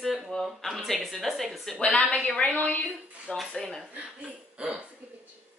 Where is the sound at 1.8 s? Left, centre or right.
Left.